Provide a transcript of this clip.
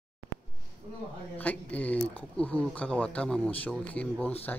はい、国風香川玉藻小品盆栽。